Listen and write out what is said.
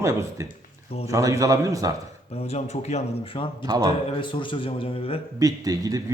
Ebuzziddin? Doğru. Şu anda 100 alabilir misin artık? Ben hocam çok iyi anladım şu an. Gidip Tamam. de evet soru çözeceğim hocam evde. Bitti. Gidip